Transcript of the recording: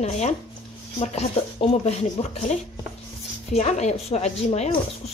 Marka hadda uma baahni bur kale, si fiican ayaan usoo cajiimaya, waa isku.